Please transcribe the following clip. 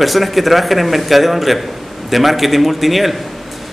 Personas que trabajan en mercadeo en red, de marketing multinivel.